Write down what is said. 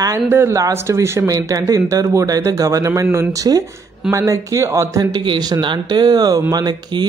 And last విషయం ఏంటంటే inter board అయితే గవర్నమెంట్ నుంచి మనకి ఆథెంటికేషన్ అంటే మనకి.